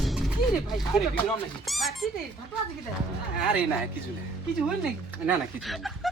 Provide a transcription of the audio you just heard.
কি রে ভাই, কি ব্যাপার? আরে বিক্রম নাকি? হ্যাঁ, কি রে, ভাতলা দিকে দেখ। আরে না, কিছু না। কিছু হইল নাকি? না না, কিছু না।